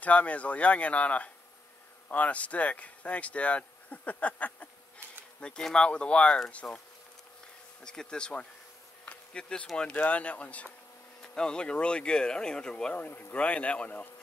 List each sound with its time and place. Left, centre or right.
0.0 s speech: left
6.6 s speech: left
7.8 s speech: centre
9.0 s insect: centre
9.9 s speech: left
12.9 s speech: left
13.4 s speech: left